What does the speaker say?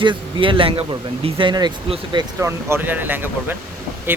বিয়ের লেহেঙ্গা পরবেন, designer exclusive extra ordinary lehenga পরবেন। এই।